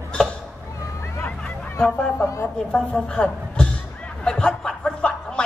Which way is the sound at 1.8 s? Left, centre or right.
Centre.